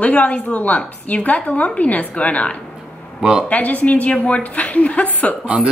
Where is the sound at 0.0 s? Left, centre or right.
Left.